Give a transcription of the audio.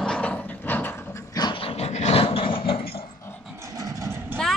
Bye.